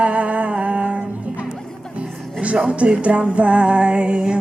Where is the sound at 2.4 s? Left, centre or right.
Right.